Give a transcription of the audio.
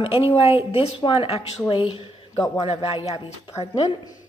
Anyway, this one actually got one of our yabbies pregnant.